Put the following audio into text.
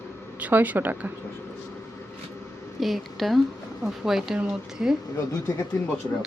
600 টাকা। 600 টাকা। এই একটা অফ হোয়াইটের মধ্যে। এগুলো 2 থেকে 3 বছরের।